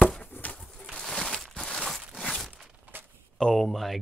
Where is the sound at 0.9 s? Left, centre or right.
Centre.